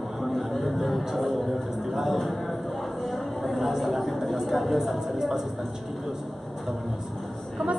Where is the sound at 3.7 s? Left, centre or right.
Centre.